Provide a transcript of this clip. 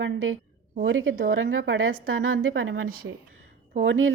ఊరికి దూరంగా పడేస్తాను అంది పనిమనిషి. పోనీ.